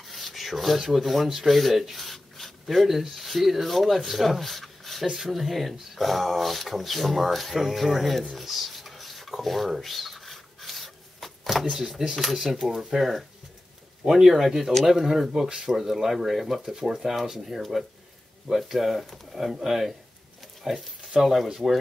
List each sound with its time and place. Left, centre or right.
0.1 s rub: centre
1.4 s speech: centre
5.0 s speech: centre
8.4 s dishes: centre
9.4 s rub: centre
12.2 s speech: centre
15.7 s speech: centre
20.6 s a sound: centre
21.2 s speech: centre